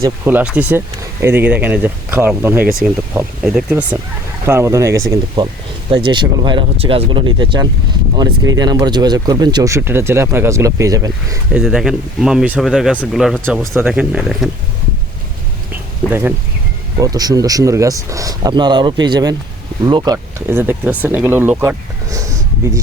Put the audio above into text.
যে ফুল আসতেছে, এদিকে দেখেন এই যে খাওয়ার মতন হয়ে গেছে কিন্তু ফল, এই দেখতে পাচ্ছেন খাওয়ার মতন হয়ে গেছে কিন্তু ফল। তাই যে সকল ভাইরা হচ্ছে গাছগুলো নিতে চান আমার স্ক্রিনে দেওয়া নম্বরে যোগাযোগ করবেন, 64টা জেলায় আপনার গাছগুলো পেয়ে যাবেন। এই যে দেখেন মাম্মি সবেদার গাছগুলোর হচ্ছে অবস্থা দেখেন, এই দেখেন দেখেন কত সুন্দর সুন্দর গাছ আপনারা আরও পেয়ে যাবেন। লোকাট, এই যে দেখতে পাচ্ছেন এগুলো লোকাট। বিদেশি।